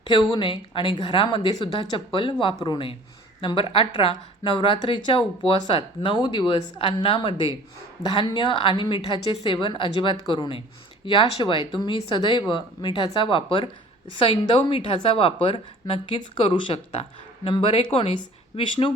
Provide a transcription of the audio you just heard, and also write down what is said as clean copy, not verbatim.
ठेवू नये आणि घरामध्ये सुद्धा चप्पल वापरू नये. नंबर 18, नवरात्रीच्या उपवासात 9 दिवस अन्नामध्ये धान्य आणि मिठाचे सेवन अजिबात करू नये. याशिवाय तुम्ही सदैव मिठाचा वापर, सैंधव मिठाचा वापर नक्कीच करू शकता. नंबर 19, विष्णू.